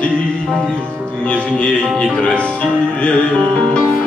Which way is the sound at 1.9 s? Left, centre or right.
Left.